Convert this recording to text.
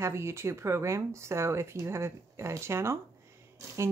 Have a YouTube program, so if you have a channel and